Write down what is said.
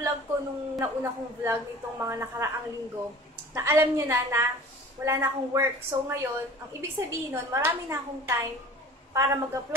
Vlog ko nung nauna kong vlog nitong mga nakaraang linggo na alam niyo na na wala na akong work. So ngayon, ang ibig sabihin nun, marami na akong time para mag-upload.